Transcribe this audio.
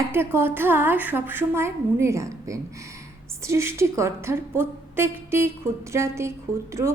একটা কথা সবসময় মনে রাখবেন, সৃষ্টিকর্তার প্রত্যেকটি ক্ষুদ্রাতি ক্ষুদ্র।